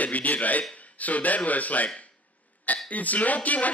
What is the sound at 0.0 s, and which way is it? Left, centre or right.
Speech, left.